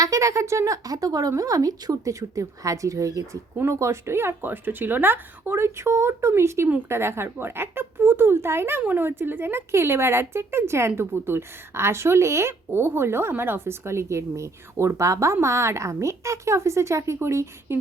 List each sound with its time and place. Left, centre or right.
0.0 s speech: right
0.9 s a woman's voice: right